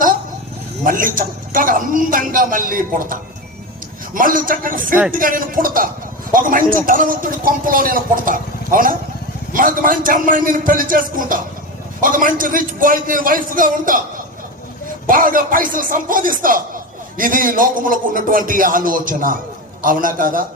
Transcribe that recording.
మళ్ళీ చక్కగా అందంగా మళ్ళీ పుడతా, మళ్ళీ చక్కగా ఫిట్ గా నేను పుడతా, ఒక మంచి ధనవంతుడి కొంపలో నేను పుడతా, అవునా? మాకు మంచి అమ్మాయిని నేను పెళ్లి చేసుకుంటా, ఒక మంచి రిచ్ బాయ్ నేను వైఫ్ గా ఉంటా, బాగా పైసలు సంపాదిస్తా. ఇది లోకములకు ఉన్నటువంటి ఆలోచన, అవునా కాదా?